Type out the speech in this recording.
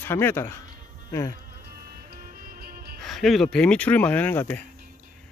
3m라. 예. 여기도 뱀이 출을 많이 하는가 봐.